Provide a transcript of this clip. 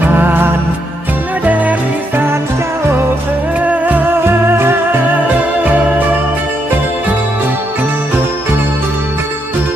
านณแดนอีสานเจ้าเอ๋ย